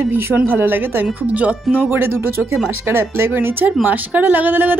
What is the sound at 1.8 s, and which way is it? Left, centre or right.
A man's voice, right.